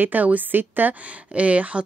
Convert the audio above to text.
والستة.